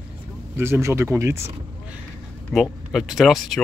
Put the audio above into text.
Deuxième jour de conduite. Bon, bah, tout à l'heure, si tu veux.